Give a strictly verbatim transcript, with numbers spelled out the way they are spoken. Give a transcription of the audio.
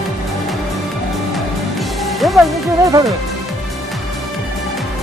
現在にじゅうメートル。